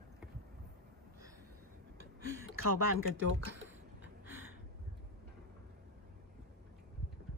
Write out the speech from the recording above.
เข้าบ้านกระจก